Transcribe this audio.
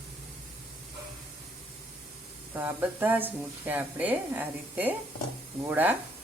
તો આ બધા જ મુઠિયા આપણે આ રીતે ગોળા.